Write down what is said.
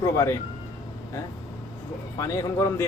শুক্রবারে। হ্যাঁ, পানি এখন গরম দিয়ে।